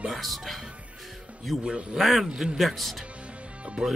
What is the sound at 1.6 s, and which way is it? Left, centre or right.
Speech, right.